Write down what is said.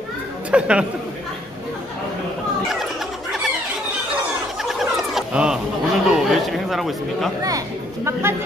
오늘도 열심히 행사를 하고 있습니까? 네. 막바지.